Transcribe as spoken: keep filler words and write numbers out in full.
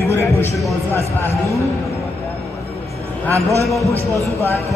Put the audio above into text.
فیگور پشت بازو از پهلو همراه با پشت بازو باید.